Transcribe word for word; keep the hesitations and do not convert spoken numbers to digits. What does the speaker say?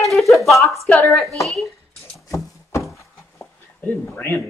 Branded a box cutter at me. I didn't brand it.